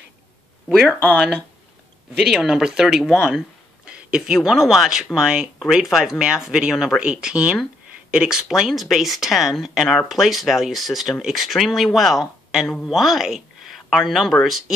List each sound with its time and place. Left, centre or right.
1.1 s speech: centre
2.1 s speech: centre
3.8 s a sound: right
4.4 s speech: centre
6.7 s speech: centre
7.0 s speech: centre
12.6 s a woman's voice: centre
12.9 s speech: centre